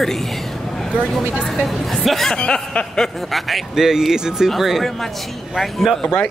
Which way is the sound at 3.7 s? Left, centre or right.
Centre.